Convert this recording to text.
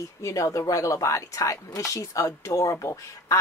you know, the regular body type. And she's adorable.